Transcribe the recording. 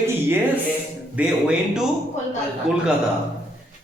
কি? Yes, they went to Kolkata. Kolkata.